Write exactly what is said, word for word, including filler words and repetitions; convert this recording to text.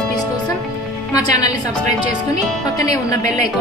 Recipes కోసం మా ఛానల్ని సబ్స్క్రైబ్ చేసుకుని పక్కనే ఉన్న బెల్ ఐకాన్.